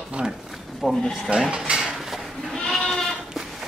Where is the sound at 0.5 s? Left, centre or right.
Centre.